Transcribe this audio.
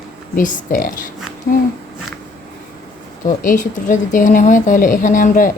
B square. তো এই সূত্রটা যদি এখানে হয়, তাহলে এখানে আমরা